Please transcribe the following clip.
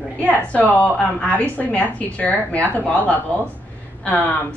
Yeah, so obviously math teacher, math of all levels.